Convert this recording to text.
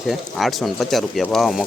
છે. 850 રૂપિયા ભાવ.